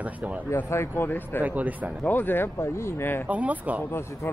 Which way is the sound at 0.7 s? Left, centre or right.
Left.